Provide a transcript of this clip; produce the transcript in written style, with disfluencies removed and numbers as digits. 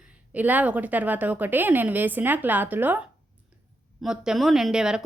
ఇలా ఒకటి తర్వాత ఒకటి నేను వేసిన క్లాత్లో మొత్తము నిండే వరకు.